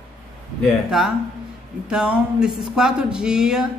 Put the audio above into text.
É. Tá? Então, nesses 4 dias,